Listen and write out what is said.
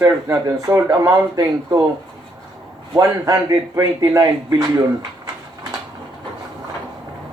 Reserves natin sold amounting to 129 billion.